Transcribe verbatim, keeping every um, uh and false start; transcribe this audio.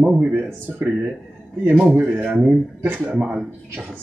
الموهبة السخرية هي موهبة يعني بتخلق مع الشخص.